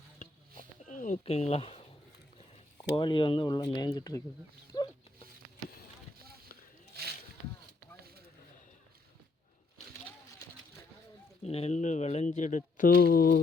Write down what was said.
ஓகேங்களா? கோழி வந்து உள்ளே மேய்ஞ்சிட்ருக்குது. நெல் விளைஞ்செடுத்து.